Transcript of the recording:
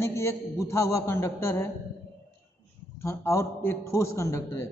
कि एक गुथा हुआ कंडक्टर है और एक ठोस कंडक्टर है।